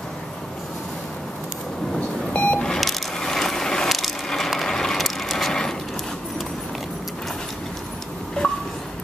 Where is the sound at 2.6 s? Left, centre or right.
Centre.